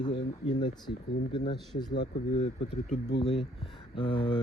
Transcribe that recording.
І на цій клумбі наші злакові, котрі тут були.